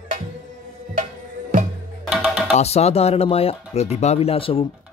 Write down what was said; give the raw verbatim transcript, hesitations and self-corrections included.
അസാധാരണമായ പ്രതിഭാവിലാസവും.